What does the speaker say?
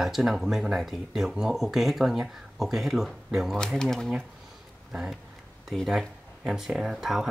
Chức năng của main con này thì đều ngon, ok hết các bác nhé, ok hết luôn, đều ngon hết nha các bác nhé. Đấy, thì đây em sẽ tháo.